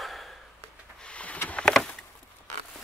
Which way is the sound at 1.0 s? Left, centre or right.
Left.